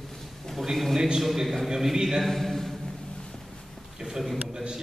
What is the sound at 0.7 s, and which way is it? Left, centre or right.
A man's voice, centre.